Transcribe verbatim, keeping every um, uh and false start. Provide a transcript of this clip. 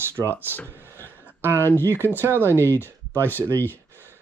Struts, and you can tell they need basically